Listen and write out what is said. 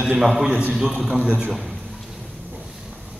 Marco, y a-t-il d'autres candidatures?